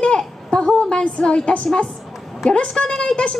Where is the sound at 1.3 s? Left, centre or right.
Left.